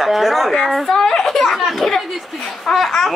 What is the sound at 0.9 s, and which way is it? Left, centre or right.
Speech, centre.